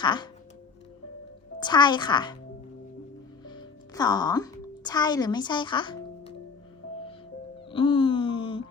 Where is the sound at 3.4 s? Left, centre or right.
Centre.